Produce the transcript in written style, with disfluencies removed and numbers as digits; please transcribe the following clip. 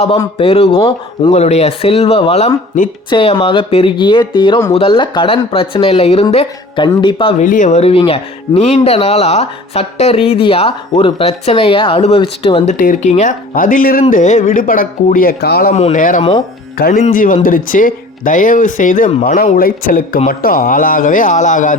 லாபம் பெருகும். உங்களுடைய செல்வ வளம் நிச்சயமாக பெருகியே தீரும். முதல்ல கடன் பிரச்சனையில இருந்து கண்டிப்பாக வெளியே வருவீங்க. நீண்ட நாளாக சட்ட ரீதியாக ஒரு பிரச்சனையை அனுபவிச்சுட்டு வந்துட்டு இருக்கீங்க. அதிலிருந்து விடுபடக்கூடிய காலமும் நேரமும் கணிஞ்சி வந்துடுச்சு. தயவு செய்து மன உளைச்சலுக்கு மட்டும் ஆளாகவே ஆளாகாது.